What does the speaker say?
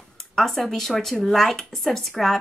Also, be sure to like, subscribe,